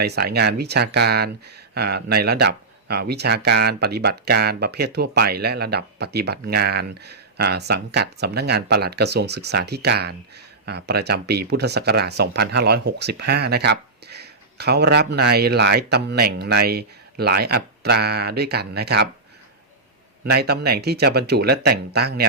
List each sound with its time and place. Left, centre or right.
0.0 s speech: right
20.2 s speech: right